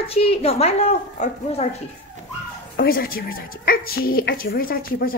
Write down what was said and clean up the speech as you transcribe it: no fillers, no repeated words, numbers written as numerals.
Archie, no, Milo, or where's Archie? Where's Archie? Where's Archie? Archie, Archie, where's Archie? Where's